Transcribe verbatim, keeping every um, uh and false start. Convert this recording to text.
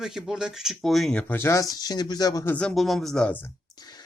Tabii ki burada küçük bir oyun yapacağız. Şimdi bize bu hızın bulmamız lazım.